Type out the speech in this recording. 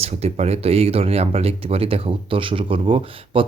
হতে পারে। তো এই ধরনের আমরা লিখতে পারি। দেখো, উত্তর শুরু করব।